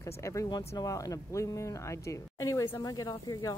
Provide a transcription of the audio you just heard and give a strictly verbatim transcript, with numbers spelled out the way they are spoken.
'Cause every once in a while in a blue moon, I do. Anyways, I'm gonna get off here, y'all.